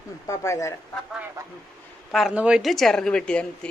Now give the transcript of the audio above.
പപ്പായ തരാം. പറന്നു പോയിട്ട് ചിറക് വെട്ടിയതാണ് ഇത്തിരി.